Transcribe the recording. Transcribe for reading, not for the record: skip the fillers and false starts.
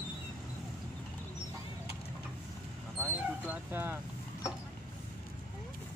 Ngapain duduk aja.